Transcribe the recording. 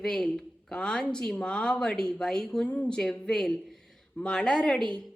வேல் காஞ்சி மாவடி வைகுஞ்செவ்வேல் மலரடி.